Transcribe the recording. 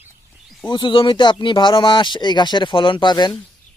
উঁচু জমিতে আপনি 12 মাস এই ঘাসের ফলন পাবেন।